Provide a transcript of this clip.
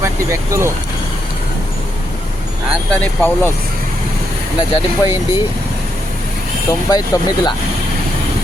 వ్యక్తులు ఆంటోనీ పౌలోస్ ఈయన చనిపోయింది 99లో.